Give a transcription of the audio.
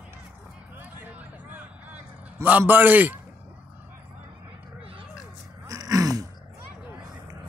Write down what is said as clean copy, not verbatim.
Come on, buddy.